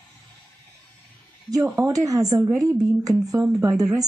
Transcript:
Your order has already been confirmed by the restaurant.